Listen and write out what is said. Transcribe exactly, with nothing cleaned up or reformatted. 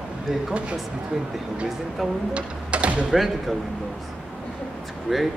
The contrast between the horizontal window and the vertical windows. It's create.